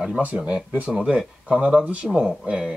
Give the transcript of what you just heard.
ありますよね。ですので、必ずしも、